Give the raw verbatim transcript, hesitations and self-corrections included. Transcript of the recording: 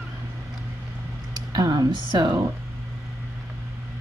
Um, so.